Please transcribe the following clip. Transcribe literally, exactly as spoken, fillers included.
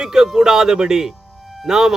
கூடாதபடி நாம்.